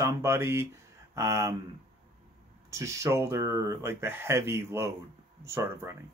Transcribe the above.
Somebody to shoulder like the heavy load sort of running.